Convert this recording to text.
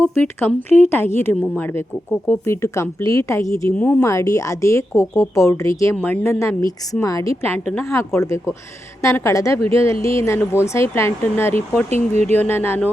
Feet ಕಂಪ್ಲೀಟಾಗಿ remove ಮಾಡಬೇಕು. Cocoa ಪೀಟು ಕಂಪ್ಲೀಟಾಗಿ ರಿಮೂವ್ ಮಾಡಿ ಅದೇ ಕೋಕೋ ಪೌಡ್ರಿಗೆ ಮಣ್ಣನ್ನು ಮಿಕ್ಸ್ ಮಾಡಿ ಪ್ಲ್ಯಾಂಟನ್ನು ಹಾಕ್ಕೊಳ್ಬೇಕು. ನಾನು ಕಳೆದ ವಿಡಿಯೋದಲ್ಲಿ ನಾನು ಬೋನ್ಸಾಯಿ ಪ್ಲ್ಯಾಂಟನ್ನು ರಿಪೋರ್ಟಿಂಗ್ ವಿಡಿಯೋನ ನಾನು.